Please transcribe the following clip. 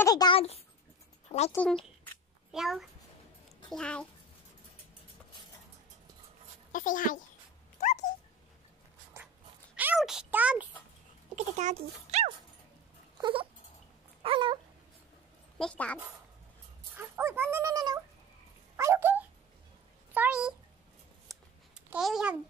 Other dogs liking. Hello. Say hi. Just say hi. Doggy. Ouch! Dogs! Look at the doggy. Ow! Oh no. This dog. Oh, no, no, no, no, no. Are you okay? Sorry. Okay, we have